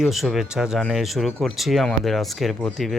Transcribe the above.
ও শুভেচ্ছা জানিয়ে শুরু করছি আমাদের আজকের প্রতিবেদন।